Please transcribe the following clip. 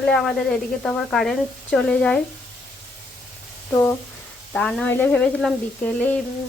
আমাদের এদিকে তো আবার কারেন্ট চলে যায়, তো তা নইলে ভেবেছিলাম বিকেলেই।